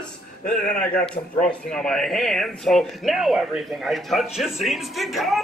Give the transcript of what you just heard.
Then I got some frosting on my hand, so now everything I touch just seems to come.